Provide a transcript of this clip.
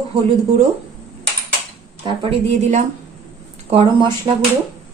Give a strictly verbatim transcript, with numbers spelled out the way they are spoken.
হলুদ গুঁড়ো, তারপরে দিয়ে দিলাম গরম মশলা গুঁড়ো।